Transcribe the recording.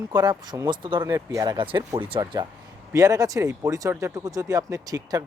করা সমস্ত ধরনের পেয়ারা গাছের পরিচর্যা। পেয়ারা গাছের এই পরিচর্যাটুকু যদি আপনি ঠিকঠাক।